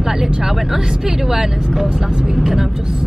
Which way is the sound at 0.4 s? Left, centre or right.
Centre.